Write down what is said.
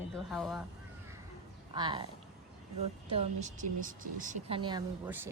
মৃদু হাওয়া আর রোদটাও মিষ্টি মিষ্টি, সেখানে আমি বসে।